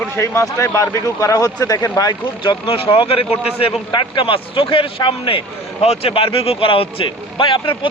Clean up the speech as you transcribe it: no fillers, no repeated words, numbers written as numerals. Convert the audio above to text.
সেই মাছটাই বারবিকিউ করা হচ্ছে। দেখেন ভাই খুব যত্ন সহকারে করতেছে এবং টাটকা মাছ চোখের সামনে হচ্ছে বারবিকিউ করা হচ্ছে। ভাই আপনার